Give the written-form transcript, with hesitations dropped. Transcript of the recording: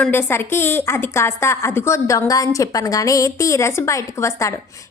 ఉండేసరికి అది కాస్త అదిగో దొంగ అని చెప్పనగానే ధీరజ్ బయటకు వస్తాడు.